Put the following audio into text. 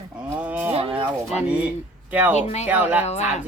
อ๋อนะครับผมอันนี้แก้ว เห็นไหม แก้วละ ว่า